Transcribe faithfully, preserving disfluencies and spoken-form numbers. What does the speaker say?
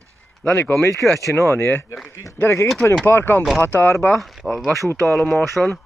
Danika, mit kell csinálni? Eh? Gyerekek, itt vagyunk Parkamba, határba, a vasútállomáson.